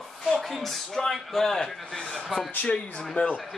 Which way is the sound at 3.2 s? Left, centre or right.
Left.